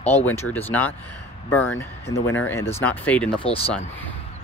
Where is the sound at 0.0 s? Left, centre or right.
Centre.